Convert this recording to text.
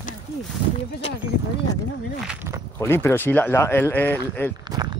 Sí, yo pensaba que se podía, que no, que no. Jolín, pero si el.